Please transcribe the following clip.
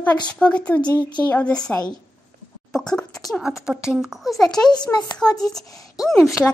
Paszportu Dzikiej Odysei. Po krótkim odpoczynku zaczęliśmy schodzić innym szlakiem.